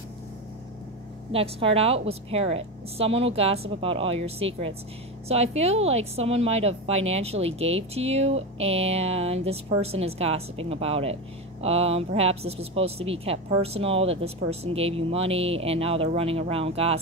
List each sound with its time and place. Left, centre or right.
1.3 s a woman's voice: right